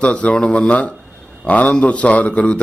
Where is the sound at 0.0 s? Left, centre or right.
Left.